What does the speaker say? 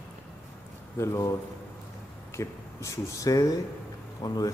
De lo que sucede cuando